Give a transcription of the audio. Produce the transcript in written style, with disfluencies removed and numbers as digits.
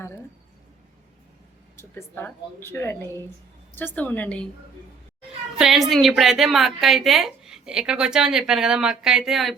చూపిస్తా చూడండి, చూస్తూ ఉండండి ఫ్రెండ్స్. ఇంక ఇప్పుడైతే మా అక్క అయితే ఇక్కడికి వచ్చామని చెప్పాను కదా, మా అక్క అయితే.